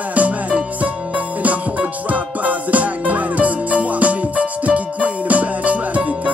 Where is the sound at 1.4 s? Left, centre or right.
Right.